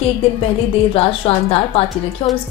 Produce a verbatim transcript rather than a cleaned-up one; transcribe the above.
एक दिन पहले देर रात शानदार पार्टी रखी और उस।